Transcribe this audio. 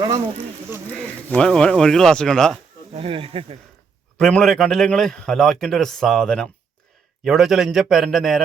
ഒരു ക്ലാസ് കണ്ട. പ്രിയമുള്ളവരെ, കണ്ടില്ലേ നിങ്ങൾ ഹലാക്കിന്റെ ഒരു സാധനം എവിടെ വെച്ചാൽ ഇഞ്ച പേരന്റെ നേരെ.